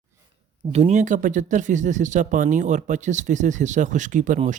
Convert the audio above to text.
दुनिया का 75% हिस्सा पानी और 25% हिस्सा खुश्की पर।